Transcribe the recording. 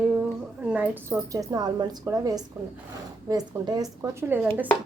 Night soak చేసిన almonds కూడా వేసుకుంటే వేసుకోవచ్చు, లేదంటే.